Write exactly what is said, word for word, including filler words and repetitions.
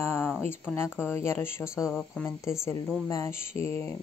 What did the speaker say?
Îi spunea că iarăși o să comenteze lumea și.